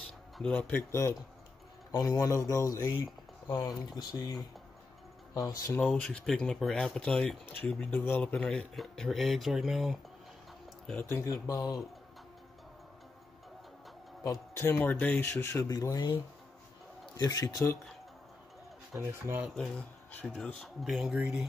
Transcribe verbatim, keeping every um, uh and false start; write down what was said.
That I picked up. Only one of those ate. Um, you can see uh, Snow, she's picking up her appetite. She'll be developing her, her eggs right now. Yeah, I think it's about, about ten more days she should be laying, if she took. And if not, then she just being greedy.